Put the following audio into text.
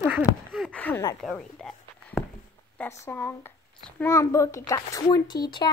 I'm not gonna read that. That's long. It's a long book. It got 20 chapters.